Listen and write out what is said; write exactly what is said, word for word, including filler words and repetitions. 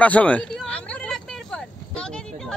সময়।